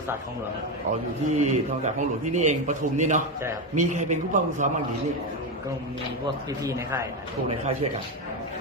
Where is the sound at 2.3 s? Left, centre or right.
Right.